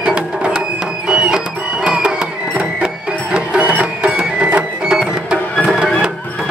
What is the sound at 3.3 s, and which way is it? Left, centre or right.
Music, centre.